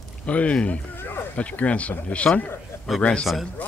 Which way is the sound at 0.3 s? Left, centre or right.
Centre.